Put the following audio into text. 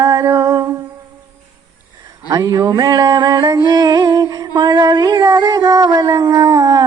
അയ്യോ മേട മേടഞ്ഞേ മഴ വീഴാതെ കാവലങ്ങ.